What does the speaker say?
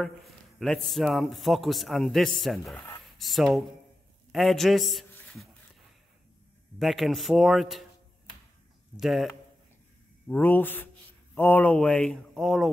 Let's focus on this sander. So edges, back and forth, the roof, all the way.